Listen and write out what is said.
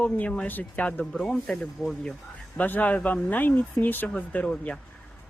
Наповнює моє життя добром та любов'ю. Бажаю вам найміцнішого здоров'я.